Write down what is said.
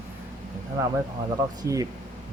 ถ้าเราไม่พอเราก็คีบ